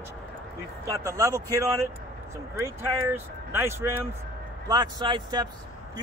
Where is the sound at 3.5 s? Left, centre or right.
Centre.